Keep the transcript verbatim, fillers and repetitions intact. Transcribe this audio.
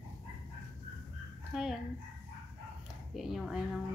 Ayan. Yan yung anong.